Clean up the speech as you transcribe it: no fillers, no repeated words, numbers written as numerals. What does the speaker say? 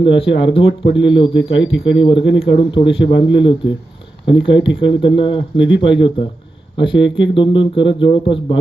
असे अर्धवट पडलेले होते, काही ठिकाणी वर्गणी काढून थोडेसे बांधलेले होते आणि काही ठिकाणी त्यांना निधी पाहिजे होता. असे एक एक दोन दोन करत जवळपास.